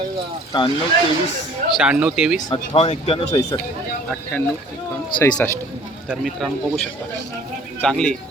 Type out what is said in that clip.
9623. 9623. 589166. 985166. तर मित्रांनो, बघू शकता, चांगली.